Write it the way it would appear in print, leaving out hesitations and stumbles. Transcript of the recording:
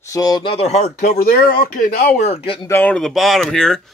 So another hardcover there. Okay, now we're getting down to the bottom here.